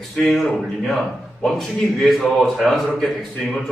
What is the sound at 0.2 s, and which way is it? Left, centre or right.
Speech, centre.